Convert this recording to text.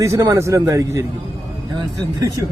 സതീശന്റെ മനസ്സിൽ എന്തായിരിക്കും ശരിക്കും?